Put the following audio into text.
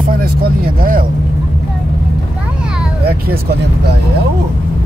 Foi na escolinha, Gael? É aqui a escolinha do Gael?